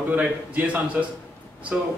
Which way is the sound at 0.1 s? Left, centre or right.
Centre.